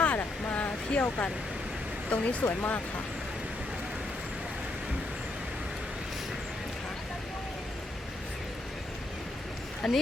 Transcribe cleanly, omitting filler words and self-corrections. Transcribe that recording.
ติมาเที่ยวกัน ตรงนี้สวยมากค่ะ อันนี้